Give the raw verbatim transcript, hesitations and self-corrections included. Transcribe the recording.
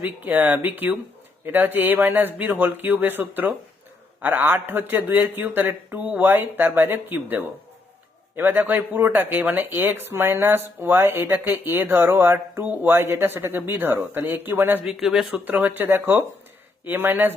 B cube, এটা হচ্ছে এ minus বির হোল কিউবের সূত্র। আর আট হচ্ছে দুইয়ের কিউব, তাহলে টু ওয়াই তার বাইরে কিউব দেবো। এবার দেখো, এই পুরোটাকে মানে x minus Y এটাকে এ ধরো আর টু ওয়াই যেটা সেটাকে বি ধরো। তাহলে এ cube minus B কিউবের সূত্র হচ্ছে, দেখো, এ মাইনাস।